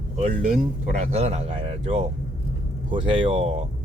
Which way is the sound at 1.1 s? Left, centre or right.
Right.